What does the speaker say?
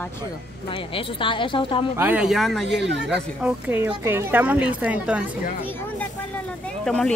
Chido. Vaya, eso estábamos viendo. Vaya, ya, Nayeli, gracias. Ok, estamos listos entonces. Estamos listos.